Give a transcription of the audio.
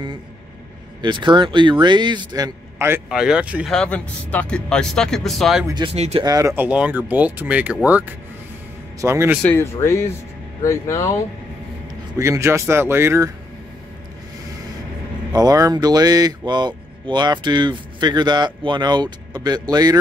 Is currently raised, and I actually haven't stuck it. I stuck it beside. We just need to add a longer bolt to make it work. So I'm going to say it's raised right now. We can adjust that later. Alarm delay, well, we'll have to figure that one out a bit later.